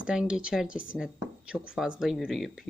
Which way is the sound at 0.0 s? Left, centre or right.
Centre.